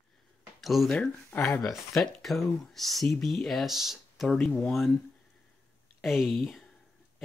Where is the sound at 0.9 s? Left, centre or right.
Centre.